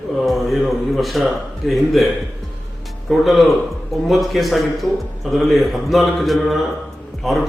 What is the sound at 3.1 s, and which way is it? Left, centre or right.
A man's voice, centre.